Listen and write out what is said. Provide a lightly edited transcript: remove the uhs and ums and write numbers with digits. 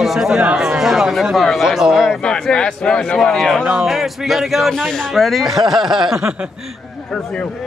Hold on, hold on. Last one, last one, nobody else. No. Paris, we got to go. 9-9. Ready? Curfew.